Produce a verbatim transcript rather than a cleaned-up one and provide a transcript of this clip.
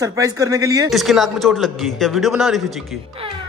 Surprise करने के लिए। इसकी नाक में चोट लग गई। क्या वीडियो बना रही थी चिक्की?